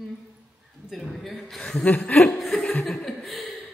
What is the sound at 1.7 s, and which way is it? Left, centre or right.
Chuckle, left.